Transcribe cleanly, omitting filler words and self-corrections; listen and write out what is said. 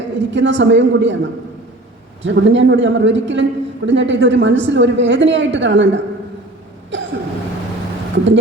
ഇരിക്കുന്ന സമയം കൂടിയാണ്. പക്ഷേ കുട്ടൻചേട്ടനോട് ഞാൻ പറഞ്ഞു, ഒരിക്കലും കുട്ടൻചേട്ടൻ ഇതൊരു മനസ്സിൽ ഒരു വേദനയായിട്ട് കാണണ്ട. കുട്ടൻ.